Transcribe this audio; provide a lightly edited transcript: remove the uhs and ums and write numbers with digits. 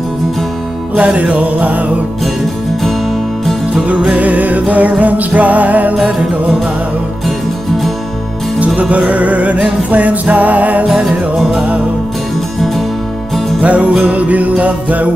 Let it all out, babe. Till the river runs dry, let it all out, babe. Till the burning flames die, let it all out, babe. There will be love, there.